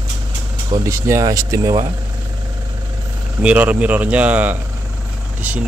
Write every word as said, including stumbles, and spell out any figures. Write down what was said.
Kondisinya istimewa. Mirror-mirrornya di sini.